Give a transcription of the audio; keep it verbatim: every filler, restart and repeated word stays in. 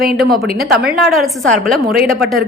வேண்டும் அப்படின்னு தமிழ்நாடு அரசு சார்பில் முறையிடப்பட்டிருக்கு.